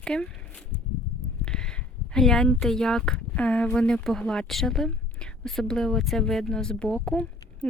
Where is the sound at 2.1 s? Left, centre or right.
Centre.